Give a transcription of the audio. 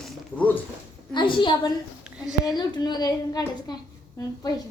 रोज. अशी आपण म्हणजे लुटून वगैरे काढायचं काय मग पैसे.